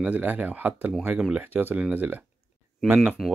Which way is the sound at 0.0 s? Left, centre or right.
Right.